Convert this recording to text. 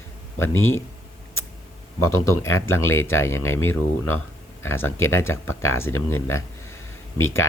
วันนี้ บอกตรงๆแอดลังเลใจยังไงไม่รู้เนาะสังเกตได้จากปากกาสีน้ำเงินนะ มีการ